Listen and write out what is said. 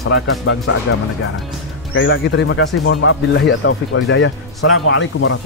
Masyarakat, bangsa, agama, negara. Sekali lagi terima kasih, mohon maaf, billahi taufik wal hidayah. Assalamualaikum warahmatullahi.